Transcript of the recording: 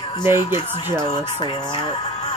Nay gets jealous a lot.